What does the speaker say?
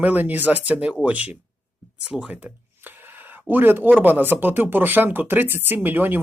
Милені застяни очі. Слухайте. Уряд Орбана заплатив Порошенку 37 мільйонів.